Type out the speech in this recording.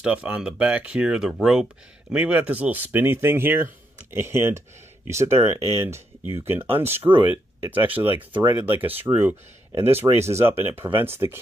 Stuff on the back here, the rope, and we've got this little spinny thing here, and you sit there and you can unscrew it. It's actually like threaded like a screw, and this raises up and it prevents the